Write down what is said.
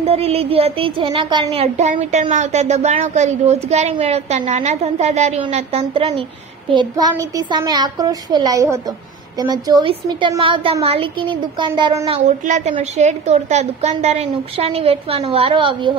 ધરી લીધી હતી, જેના કારણે 18 મીટરમાં આવતા દબાણો કરી રોજગારી મેળવતા નાના ધંધાદારીઓના તંત્રની ભેદભાવ નીતિ સામે આક્રોશ ફેલાયો હતો. તેમજ 24 મીટરમાં આવતા માલિકીની દુકાનદારોના ઓટલા તેમજ શેડ તોડતા દુકાનદારને નુકસાની વેઠવાનો વારો આવ્યો.